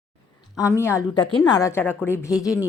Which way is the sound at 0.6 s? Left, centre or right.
Centre.